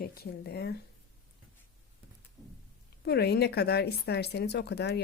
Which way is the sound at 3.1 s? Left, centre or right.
Left.